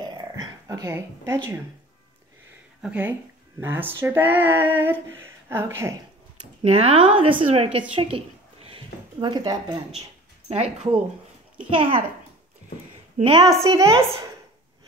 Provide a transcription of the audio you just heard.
There. Okay, bedroom. Okay, master bed. Okay, now this is where it gets tricky. Look at that bench. Right, cool. You can't have it. Now see this?